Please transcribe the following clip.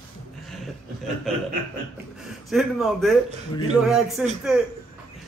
J'ai demandé, il aurait accepté.